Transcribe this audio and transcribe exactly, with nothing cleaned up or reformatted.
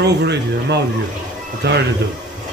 Overrated. I'm out of here. I'm tired of them.